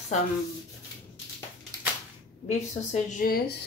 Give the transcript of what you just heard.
Some beef sausages.